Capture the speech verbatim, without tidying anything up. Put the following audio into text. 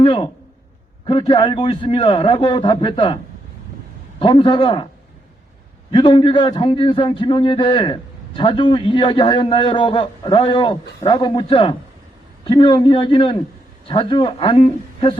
그렇게 알고 있습니다. 라고 답했다. 검사가 유동규가 정진상, 김용에 대해 자주 이야기하였나요? 라요? 라고 묻자 김용 이야기는 자주 안 했.